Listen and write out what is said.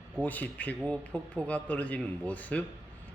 꽃이 피고 폭포가 떨어지는 모습.